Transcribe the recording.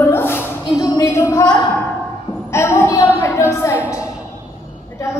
কিন্তু মৃদু ক্ষার অ্যামোনিয়াম হাইড্রোক্সাইড, এটা।